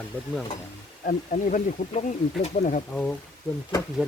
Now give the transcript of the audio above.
เบิดเมือง อันนี้เพิ่นสิขุดลงอีกลึกบ่นะครับ เอาจนชั่วที่เฮ็ด